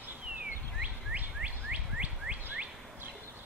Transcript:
(no speech)